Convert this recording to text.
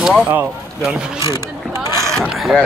Oh, the only two. Yeah.